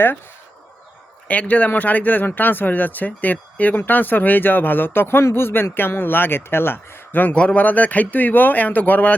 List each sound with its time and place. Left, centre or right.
1.3 s speech: left